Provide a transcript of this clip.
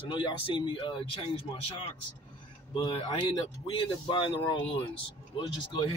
I know y'all seen me change my shocks, but we end up buying the wrong ones. We'll just go ahead.